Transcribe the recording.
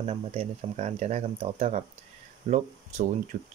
นำมาแทนในสมการจะได้คำตอบเท่ากับลบ